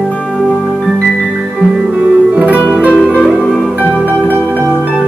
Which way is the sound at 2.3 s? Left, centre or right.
Right.